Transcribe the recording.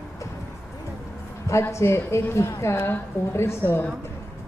HXK, un rizo.